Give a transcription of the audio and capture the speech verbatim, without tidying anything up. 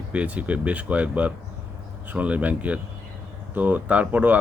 পেয়েছি বেশ কয়েকবার সোনালী ব্যাংকের। তো তারপরেও।